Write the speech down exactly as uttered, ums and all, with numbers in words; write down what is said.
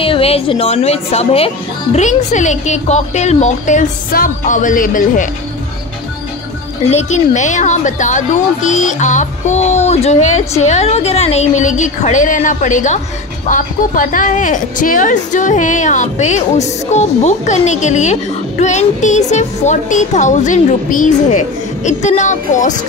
Veg non veg सब है, drink से लेके कॉकटेल मॉकटेल सब अवेलेबल है। लेकिन मैं यहाँ बता दूं कि आपको जो है चेयर वगैरह नहीं मिलेगी, खड़े रहना पड़ेगा। आपको पता है चेयर्स जो है यहाँ पे उसको बुक करने के लिए ट्वेंटी से forty thousand rupees है, इतना कॉस्ट।